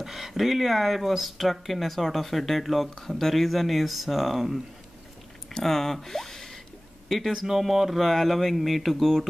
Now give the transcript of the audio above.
Really, I was stuck in a sort of a deadlock. The reason is it is no more allowing me to go to